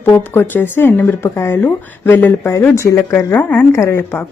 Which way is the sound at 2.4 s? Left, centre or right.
Left.